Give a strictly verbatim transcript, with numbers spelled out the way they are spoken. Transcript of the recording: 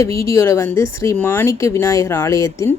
வீடியோவில் வந்து ஸ்ரீ மாணிக்க விநாயகர் ஆலயத்தின்.